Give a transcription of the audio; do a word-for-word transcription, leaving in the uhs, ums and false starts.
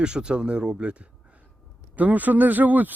Що це вони роблять? Тому що не живуть.